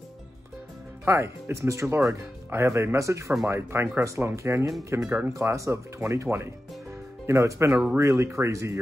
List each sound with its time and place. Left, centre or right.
1.0 s speech: right